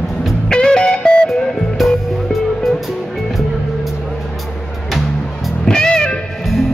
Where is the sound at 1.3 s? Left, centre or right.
Centre.